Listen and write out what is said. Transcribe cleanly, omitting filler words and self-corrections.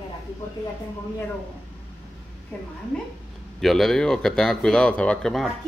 Aquí porque ya tengo miedo quemarme. Yo le digo que tenga cuidado, se va a quemar.